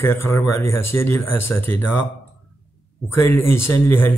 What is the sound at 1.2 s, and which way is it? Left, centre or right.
Speech, left.